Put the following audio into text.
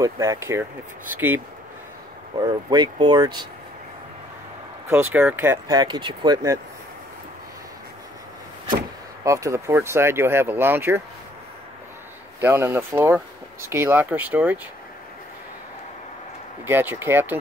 Put back here, if ski or wakeboards, Coast Guard package equipment. Off to the port side, you'll have a lounger. Down on the floor, ski locker storage. You got your captain's